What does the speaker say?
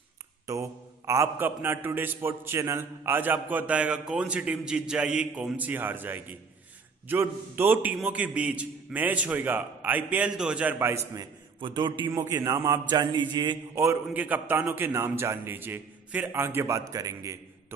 तो आपका अपना today sport channel आज आपको बताएगा कौन सी टीम जीत जाएगी, कौन सी हार जाएगी। जो दो टीमों के बीच मैच होएगा आईपीएल 2022 में, वो दो टीमों के नाम आप जान लीजिए और उनके कप्तानों के नाम जान लीजिए, फिर आगे बात करेंगे। तो।